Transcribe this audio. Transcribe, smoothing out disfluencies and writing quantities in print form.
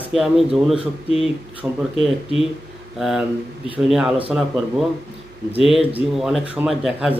আজকে আমি যৌন শক্তি সম্পর্কে একটি বিষয় নিয়ে আলোচনা করব যে অনেক সময় দেখা।